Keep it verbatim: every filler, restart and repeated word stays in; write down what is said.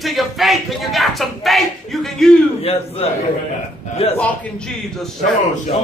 To your faith, and you got some faith you can use. Yes, sir. Yes. Walk in Jesus. Come on,